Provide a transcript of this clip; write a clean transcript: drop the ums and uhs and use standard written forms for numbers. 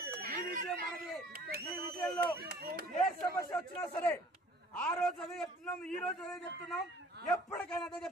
ఈ విజయం మనది. ఈ విజయంలో ఏ సమస్య వచ్చినా సరే ఆ రోజు అదే చెప్తున్నాం, ఈ రోజు అదే చెప్తున్నాం, ఎప్పటికైనా అదే.